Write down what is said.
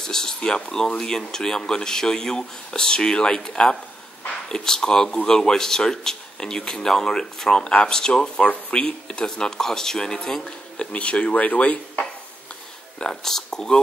This is the App Lonely, and today I'm going to show you a Siri-like app. It's called Google Voice Search, and you can download it from App Store for free. It does not cost you anything. Let me show you right away. That's Google.